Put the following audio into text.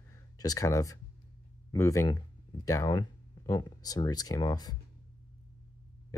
Just kind of moving down. Oh, some roots came off.